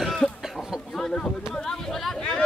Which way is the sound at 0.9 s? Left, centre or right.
Centre.